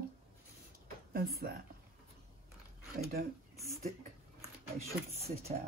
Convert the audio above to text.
As that. They don't stick, they should sit out.